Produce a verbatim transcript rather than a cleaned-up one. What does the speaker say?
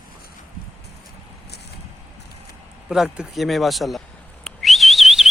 Bıraktık, yemeye başlarlar.